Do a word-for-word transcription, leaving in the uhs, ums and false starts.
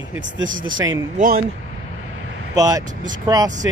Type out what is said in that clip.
It's this is the same one, but this crossing.